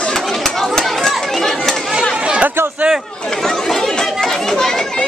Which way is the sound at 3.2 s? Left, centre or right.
Centre.